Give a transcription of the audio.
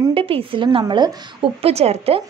രണ്ട് പീസിലും നമ്മൾ ഉപ്പ് ചേർത്ത്.